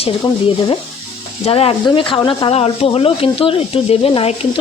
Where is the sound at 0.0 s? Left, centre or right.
Left.